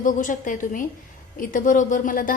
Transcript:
बघू शकताय तुम्ही, इथं बरोबर मला 10.